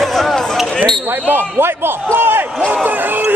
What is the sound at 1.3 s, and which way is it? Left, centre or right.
Speech, right.